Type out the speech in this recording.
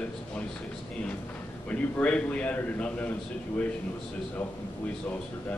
2016, when you bravely entered an unknown situation to assist Elkton Police Officer